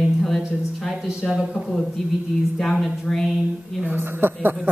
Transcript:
Intelligence tried to shove a couple of DVDs down a drain, you know, so that they wouldn't.